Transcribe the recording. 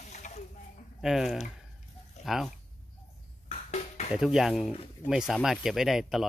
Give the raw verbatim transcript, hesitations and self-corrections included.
เออ เอาแต่ทุกอย่างไม่สามารถเก็บไว้ได้ตลอด